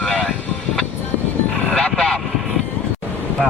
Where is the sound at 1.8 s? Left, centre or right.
Centre.